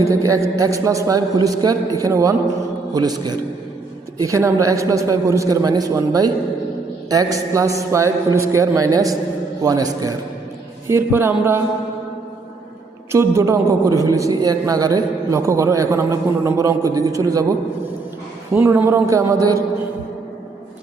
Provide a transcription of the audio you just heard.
থাকে x plus five whole square, এখানে one whole square. এখানে আমরা x plus five whole square minus one by x plus five whole square minus one square. এরপরে আমরা 14টা অঙ্ক করে ফেলেছি এক নাগারে, লক্ষ্য করো। এখন আমরা 15 নম্বর অঙ্কের দিকে চলে যাব। 15 নম্বর অঙ্কে আমাদের।